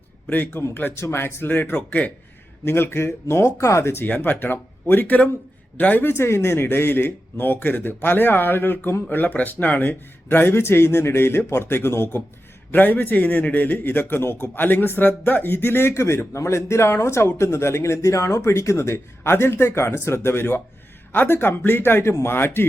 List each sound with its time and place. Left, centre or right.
0.3 s a man's voice: left
1.7 s speech: left
2.6 s speech: left
4.0 s a man's voice: left